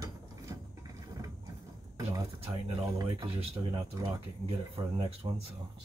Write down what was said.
You don't have to tighten it all the way because you're still gonna have to rock it and get it for the next one. So.